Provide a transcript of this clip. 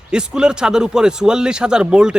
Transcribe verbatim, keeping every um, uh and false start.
স্কুলের ছাদের উপরে চুয়াল্লিশ হাজার বোল্ট।